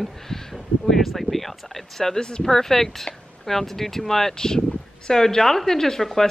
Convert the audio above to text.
We just like being outside. So this is perfect. We don't have to do too much. So Jonathan just requested